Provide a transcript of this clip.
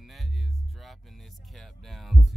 And that is dropping this cap down to